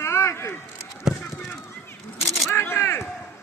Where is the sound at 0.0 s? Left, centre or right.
Left.